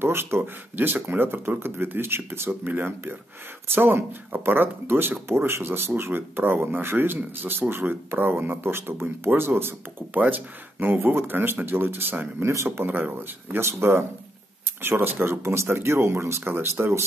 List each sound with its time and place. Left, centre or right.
0.0 s speech: right
0.4 s speech: right
10.1 s speech: right
12.4 s speech: right
13.6 s speech: right
15.5 s speech: right